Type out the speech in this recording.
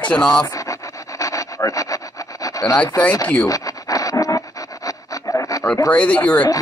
Off. And I thank you. I pray that you're at